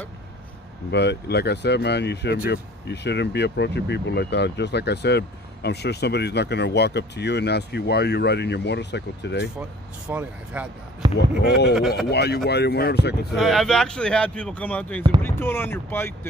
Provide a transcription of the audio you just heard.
But like I said, man, you shouldn't be approaching people like that. Just like I said, I'm sure somebody's not going to walk up to you and ask you why are you riding your motorcycle today. It's funny, I've had that. What, oh, why are you riding your motorcycle today? I've actually had people come up to me and say, "What are you doing on your bike, dude?"